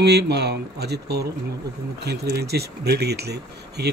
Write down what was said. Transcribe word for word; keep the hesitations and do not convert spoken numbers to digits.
मी अजित पवार उपमुख्यमंत्री यांची भेट घेतली.